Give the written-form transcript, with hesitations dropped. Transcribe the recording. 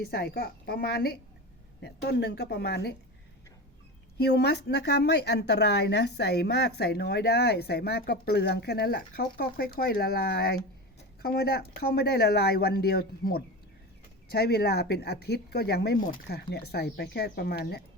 ใส่ก็ประมาณนี้ เนี่ยต้นหนึ่งก็ประมาณนี้ ฮิวมัสนะคะไม่อันตรายนะ ใส่มากใส่น้อยได้ ใส่มากก็เปลืองแค่นั้นแหละเขาก็ค่อยๆละลาย เขาไม่ได้ละลายวันเดียวหมด ใช้เวลาเป็นอาทิตย์ก็ยังไม่หมดค่ะ เนี่ยใส่ไปแค่ประมาณเนี้ย